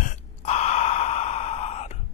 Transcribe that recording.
R。